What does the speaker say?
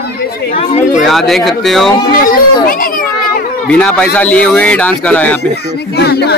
तो यहाँ देख सकते हो बिना पैसा लिए हुए डांस कर रहा है यहाँ पे।